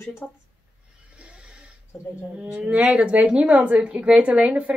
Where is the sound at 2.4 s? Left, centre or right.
Right.